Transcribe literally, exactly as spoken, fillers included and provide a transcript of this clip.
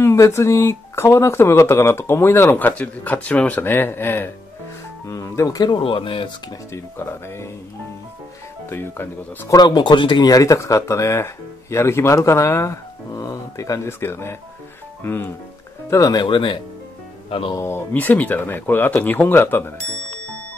別に買わなくてもよかったかなとか思いながらも買っち、買ってしまいましたね。ええ。うん、でもケロロはね、好きな人いるからね。という感じでございます。これはもう個人的にやりたくかったね。やる暇あるかな、うん、って感じですけどね。うん。ただね、俺ね、あのー、店見たらね、これあとにほんぐらいあったんだよね。